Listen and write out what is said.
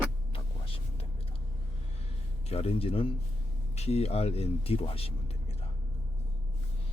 닫고 하시면 됩니다. 기아 레인지는 PRND로 하시면 됩니다.